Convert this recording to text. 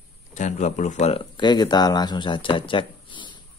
Dan 20 volt. Oke, kita langsung saja cek.